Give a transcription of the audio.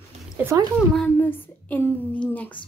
If I don't land this in the next